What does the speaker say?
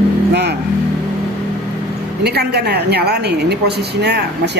Nah, ini kan gak nyala nih, ini posisinya masih